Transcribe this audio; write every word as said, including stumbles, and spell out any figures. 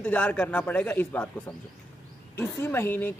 इंतजार करना पड़ेगा, इस बात को समझो। इसी महीने।